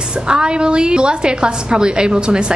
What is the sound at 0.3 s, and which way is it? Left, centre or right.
A woman's voice, right.